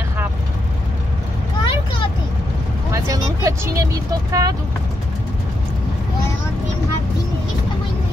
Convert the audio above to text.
Rabo. Claro que ela tem. Mas eu nunca tinha me tocado. Ela tem um rabinho desse tamanho.